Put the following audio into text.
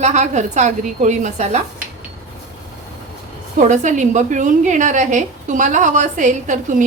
हा घरचा आगरी कोळी मसाला. थोडंसं लिंब पिळून घेणार आहे. तुम्हाला हवं असेल तर तुम्ही.